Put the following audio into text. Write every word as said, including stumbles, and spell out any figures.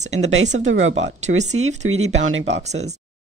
In the base of the robot to receive three D bounding boxes.